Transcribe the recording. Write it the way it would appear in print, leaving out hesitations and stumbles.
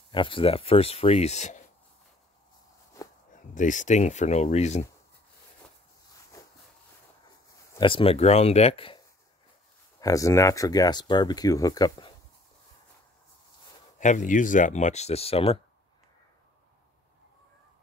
After that first freeze, they sting for no reason. That's my ground deck. Has a natural gas barbecue hookup. Haven't used that much this summer.